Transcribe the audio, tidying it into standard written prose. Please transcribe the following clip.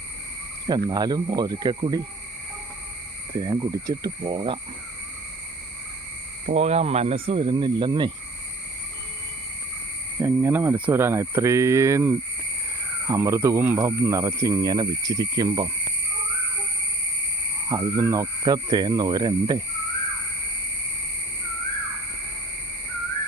എന്നാലും ഒരിക്കൽ കൂടി തേൻ കുടിച്ചിട്ട് പോകാം. പോകാൻ മനസ്സ് വരുന്നില്ലെന്നേ. എങ്ങനെ മനസ്സ് വരാനാ? ഇത്രയും അമൃതകുംഭം നിറച്ചിങ്ങനെ വെച്ചിരിക്കുമ്പം അതിൽ നിന്നൊക്കെ തേൻ നുകരണ്ടേ?